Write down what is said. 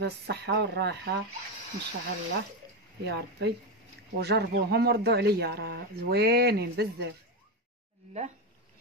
بالصحة والراحة ان شاء الله يا ربي. وجربوهم وردوا عليا، راه زوينين بزاف. لا.